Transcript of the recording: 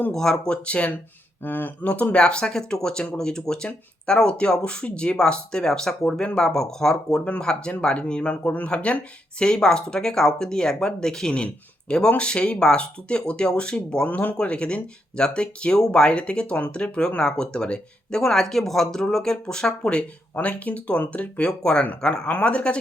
ঘর করছেন, নতুন ব্যবসা ক্ষেত্র করছেন, কোনো কিছু করছেন, তারা অতি অবশ্যই যে বাস্তুতে ব্যবসা করবেন বা ঘর করবেন ভাবছেন, বাড়ি নির্মাণ করবেন ভাবছেন, সেই বাস্তুটাকে কাউকে দিয়ে একবার দেখিয়ে নিন এবং সেই বাস্তুতে অতি অবশ্যই বন্ধন করে রেখে দিন, যাতে কেউ বাইরে থেকে তন্ত্রের প্রয়োগ না করতে পারে। দেখুন, আজকে ভদ্রলোকের পোশাক পরে অনেকে কিন্তু তন্ত্রের প্রয়োগ করেন না, কারণ আমাদের কাছে।